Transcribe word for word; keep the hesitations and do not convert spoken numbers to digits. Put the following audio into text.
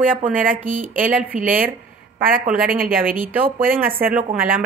Voy a poner aquí el alfiler para colgar en el llaverito. Pueden hacerlo con alambre.